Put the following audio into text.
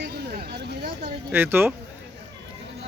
এই তো।